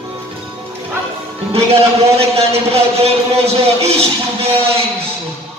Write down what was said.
Hindi ka lang correct na libre kay Hermoso. Easy 2 points.